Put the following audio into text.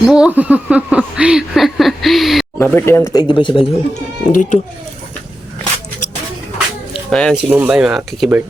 Bu. Ma-birthday ang kita di ba sa baliw? Dito. Ayan si Mumbai, makikibirthday.